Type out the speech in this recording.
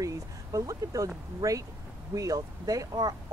But look at those great wheels. They are